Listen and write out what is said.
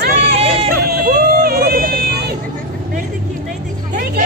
नहीं दिखी, नहीं दिखी।